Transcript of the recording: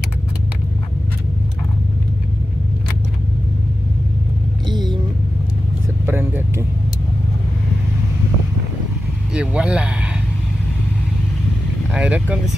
Y se prende aquí. Y voilà. Aire acondicionado.